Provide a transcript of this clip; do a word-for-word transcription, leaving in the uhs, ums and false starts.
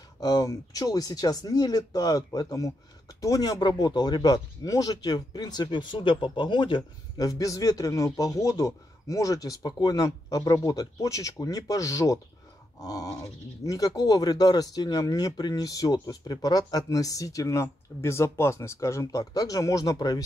Эм, пчелы сейчас не летают, поэтому кто не обработал, ребят, можете, в принципе, судя по погоде, в безветренную погоду можете спокойно обработать. Почечку не пожжет, никакого вреда растениям не принесет. То есть препарат относительно безопасный, скажем так. Также можно провести.